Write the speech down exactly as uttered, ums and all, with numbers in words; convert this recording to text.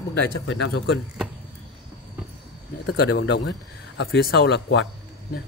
Bức này chắc phải năm sáu cân. Đấy, tất cả đều bằng đồng hết. À, phía sau là quạt nhé.